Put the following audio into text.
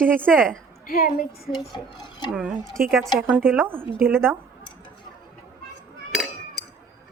হয়েছে? হ্যাঁ, মিক্স হয়েছে। ঠিক আছে, এখন ঢেলে দাও।